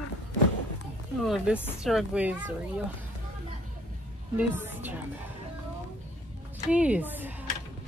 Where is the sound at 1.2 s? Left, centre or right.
Centre.